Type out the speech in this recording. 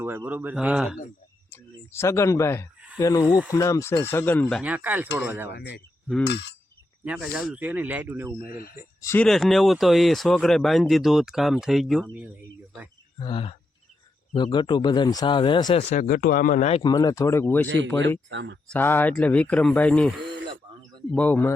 હોય બરોબર. હા, સગનભાઈ, એનું ઉપ નામ છે સગનભાઈ. ત્યાં કાલ છોડવા જવાનું. ત્યાં કઈ જાજુ છે નહીં, લાઈટું ને એવું મારેલ છે. સિરેશ ને એવું તો એ છોકરે બાંધી દીધું હોત, કામ થઈ ગયું. મેળ આવી ગયો ભાઈ. હા, તો ગટુ બધાને સા વેસે છે. ગટુ આમાં નાખ, મને થોડીક ઓછી પડી. સામા. સા એટલે વિક્રમભાઈની બહુ.